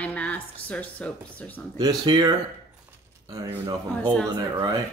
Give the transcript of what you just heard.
Masks or soaps or something. This here, I don't even know if I'm holding it right.